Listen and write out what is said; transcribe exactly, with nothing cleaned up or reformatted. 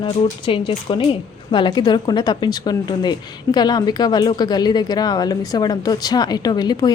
Route change చేసుకొని వాళ్ళకి దొరకకుండా తప్పించుకుంటుంది. ఇంకా అలా అంబిక వాళ్ళు ఒక గల్లీ దగ్గర వాళ్ళు మిస్ అవ్వడంతో ఛా ఎటో వెళ్ళిపోయారు.